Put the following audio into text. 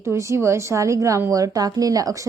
तुळशी व शालिग्रामवर टाकलेल्या.